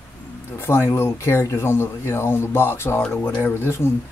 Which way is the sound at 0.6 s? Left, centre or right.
Left.